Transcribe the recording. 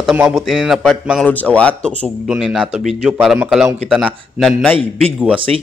Ta moabot ini na part, mga lods, aw ato sugdon in ato video para makalaung kita na Nanay Bigwasi.